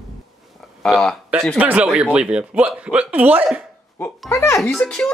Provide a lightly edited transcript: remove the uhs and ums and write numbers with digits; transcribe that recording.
There's no way you're believing him. What? What? What? Well, why not? He's a cute